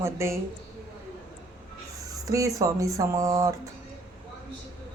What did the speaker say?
मध्ये. श्री स्वामी समर्थ.